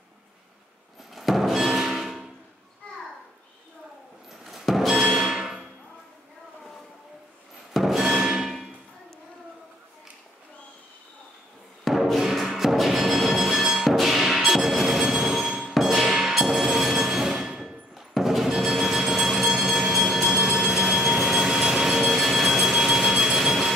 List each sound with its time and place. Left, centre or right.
1.1 s music: centre
4.3 s music: centre
5.4 s music: centre
7.7 s music: centre
11.8 s music: centre
19.7 s train: centre